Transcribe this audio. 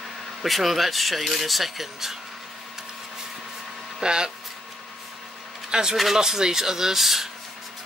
which I'm about to show you in a second. Now, as with a lot of these others,